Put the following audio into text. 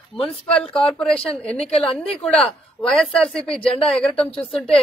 Municipal corporation ఎన్నికలు అన్ని కూడా వైఎస్ఆర్సీపీ జెండా ఎగరటం చూస్తుంటే.